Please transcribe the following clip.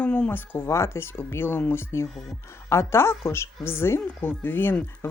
Маскуватись у білому снігу. А також взимку він